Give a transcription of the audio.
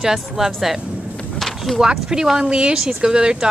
Just loves it. He walks pretty well on leash. He's good with other